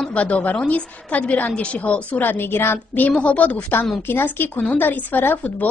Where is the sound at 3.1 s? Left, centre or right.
Left.